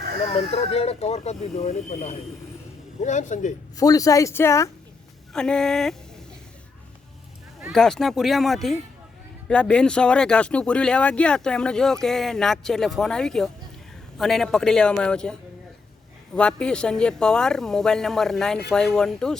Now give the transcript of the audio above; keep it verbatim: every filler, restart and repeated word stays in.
અને મંત્રથી એણે કવર કરી દીધો એની પહેલાં. એમ સંજય. ફૂલ સાઇઝ છે આ. અને ઘાસના પૂરિયામાંથી પેલા બેન સવારે ઘાસનું પૂરિયું લેવા ગયા તો એમણે જોયો કે નાગ છે, એટલે ફોન આવી ગયો અને એને પકડી લેવામાં આવ્યો છે. Vapi, Sanjay Pawar, mobile number nine five one two.